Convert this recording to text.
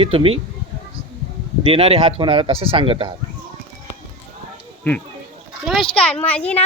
तुम्ही देणारे हात होणार आहात असं सांगत आहात. नमस्कार, माझे नाव.